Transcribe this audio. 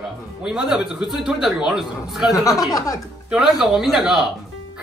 もう今では別に普通に撮りたい時もあるんですよ、疲れてる時。でもなんかもうみんなが。